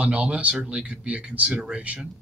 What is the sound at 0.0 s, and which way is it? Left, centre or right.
Speech, right.